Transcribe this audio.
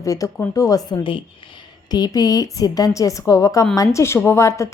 వెతుక్కుంటూ వస్తుంది. టీపీ సిద్ధం చేసుకో. ఒక మంచి శుభవార్త.